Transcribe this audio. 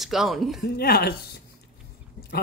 Scone. Yes.